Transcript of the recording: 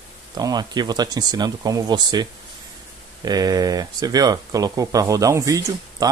Então aqui eu vou estar te ensinando como você vê, ó, colocou para rodar um vídeo, tá?